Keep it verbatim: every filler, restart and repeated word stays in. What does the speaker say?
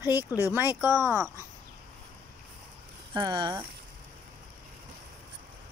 พริกหรือไม่ก็ เอ่อ